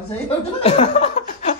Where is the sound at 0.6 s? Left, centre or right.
Left.